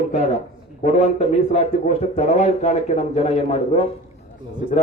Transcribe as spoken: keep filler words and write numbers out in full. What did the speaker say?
ಅಂತಾಗ ಕೊಡುವಂತ ಮೀಸಲಾತಿ ಘೋಷಣೆ ತಡವಾಗಿ ಕಾರಣಕ್ಕೆ ನಮ್ಮ ಜನ ಏನ್ ಮಾಡಿದ್ರು? ಸಿದ್ದರಾಮಯ್ಯ.